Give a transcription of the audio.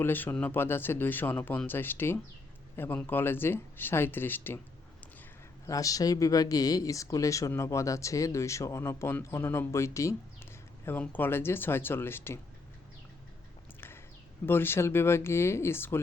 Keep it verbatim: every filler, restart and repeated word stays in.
স্কুলে শূন্যপদ আছে দুইশো উনপঞ্চাশটি এবং কলেজে সাঁইত্রিশটি। রাজশাহী বিভাগে স্কুলে শূন্যপদ আছে দুইশো উননব্বইটি এবং কলেজে ছয়চল্লিশটি। বরিশাল বিভাগে স্কুলে।